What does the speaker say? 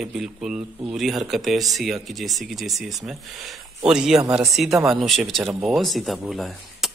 बिल्कुल पूरी हरकत है सिया की जैसी की जैसी इसमें। और ये हमारा सीधा मानुष है बेचारा, बहुत सीधा भोला है।